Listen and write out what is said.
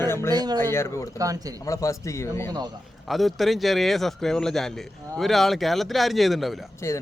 നമ്മൾ 5000 രൂപ കൊടുത്തു. കാണിച്ചു. നമ്മളെ ഫസ്റ്റ് ഗീവ്. നമുക്ക് നോക്കാം. അത് ഇത്രയും ചെറിയ സബ്സ്ക്രൈബറുള്ള ചാനൽ ഒരാൾ കേരളത്തിൽ ആരും ചെയ്തിട്ടുണ്ടാവില്ല.